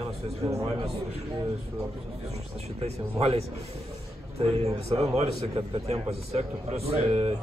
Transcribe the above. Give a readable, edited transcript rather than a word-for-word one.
Su jais treniruojamės, su šitais jaunuoliais. Tai visada norisi, kad jiem pasisektų, plius.